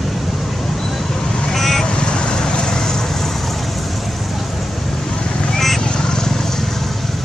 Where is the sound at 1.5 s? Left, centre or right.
Centre.